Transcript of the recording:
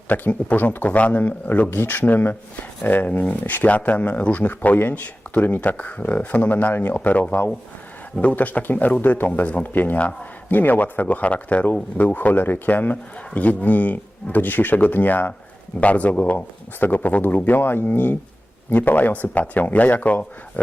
Takim uporządkowanym, logicznym światem różnych pojęć, którymi tak fenomenalnie operował. Był też takim erudytą bez wątpienia. Nie miał łatwego charakteru, był cholerykiem. Jedni do dzisiejszego dnia bardzo go z tego powodu lubią, a inni nie pałają sympatią. Ja jako